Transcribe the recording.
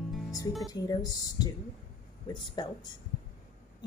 Sweet potato stew with spelt.